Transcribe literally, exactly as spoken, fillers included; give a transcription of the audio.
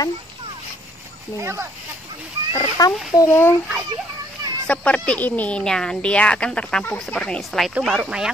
Nih, tertampung seperti ini. Nah, dia akan tertampung seperti ini. Setelah itu baru Maya.